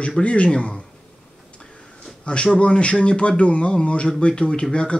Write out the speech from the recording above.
Ближнему, а чтобы он еще не подумал, может быть, у тебя